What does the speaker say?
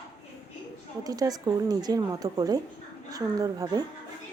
প্রতিটা স্কুল নিজের মতো করে সুন্দরভাবে।